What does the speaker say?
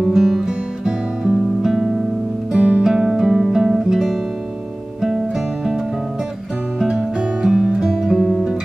(no speech)